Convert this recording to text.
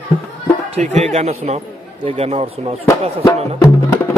ठीक है, एक गाना सुनाओ, एक गाना और सुनाओ, छोटा सा सुनाना।